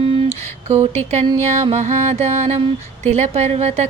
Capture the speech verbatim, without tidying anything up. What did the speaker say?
కోటికన్యా మహాదానం తిలపర్వత.